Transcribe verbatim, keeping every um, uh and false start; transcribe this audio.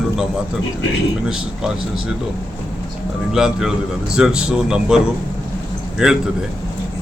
ನಾವು ಮಾತಾಡ್ತೀವಿ. ಮಿನಿಸ್ಟರ್ ಕಾನ್ಸ್ಟಿಟ್ಯೂನ್ಸಿದು ನಾನು ಇಲ್ಲ ಅಂತ ಹೇಳೋದಿಲ್ಲ. ರಿಸಲ್ಟ್ಸು ನಂಬರು ಹೇಳ್ತದೆ.